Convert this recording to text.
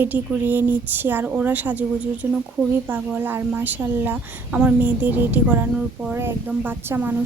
Ready করিয়ে নিচ্ছি। আর ওরা সাজুগুজুর জন্য খুবই পাগল। আর মাশাল্লাহ আমার মেয়েদের রেডি করানোর পর একদম বাচ্চা মানুষ।